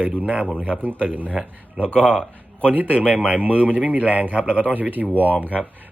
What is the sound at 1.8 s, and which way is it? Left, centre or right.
Speech, left.